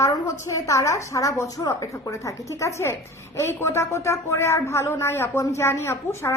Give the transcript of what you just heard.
কারণ হচ্ছে তারা সারা বছর অপেক্ষা করে থাকে, ঠিক আছে? এই কোটা কোটা করে আর ভালো নাই আপু, আমি জানি আপু, সারা।